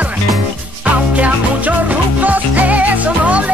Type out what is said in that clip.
Aunque a muchos rucos eso no.